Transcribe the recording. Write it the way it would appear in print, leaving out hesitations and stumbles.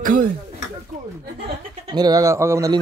Mire, haga una línea.